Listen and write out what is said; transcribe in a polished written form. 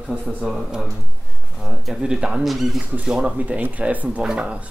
Hast, also er würde dann in die Diskussion auch mit eingreifen, wenn man